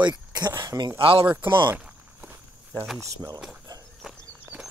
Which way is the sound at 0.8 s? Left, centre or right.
Right.